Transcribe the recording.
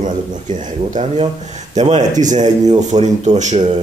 Önkormányzatnak kéne helyt állnia, de van egy 11 millió forintos.